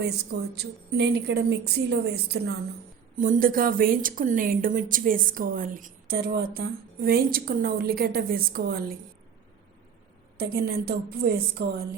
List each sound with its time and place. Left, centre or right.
0.0 s a woman's voice: right
10.3 s a woman's voice: right